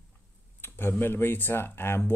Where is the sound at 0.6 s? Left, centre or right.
Left.